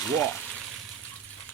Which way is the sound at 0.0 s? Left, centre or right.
Centre.